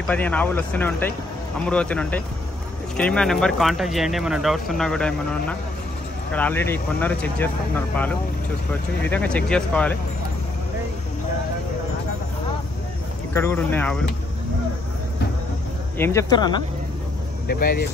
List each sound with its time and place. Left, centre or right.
0.0 s speech: centre
13.3 s speech: centre
16.0 s speech: centre
17.5 s speech: left